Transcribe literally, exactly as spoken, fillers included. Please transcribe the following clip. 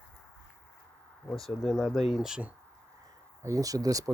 Ось один, а де інший? А інший десь.